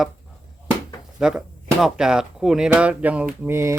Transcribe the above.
แล้วก็นอกจากคู่นี้แล้วยังมี